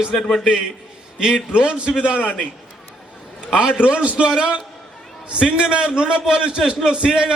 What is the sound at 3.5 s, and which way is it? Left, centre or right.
A man's voice, right.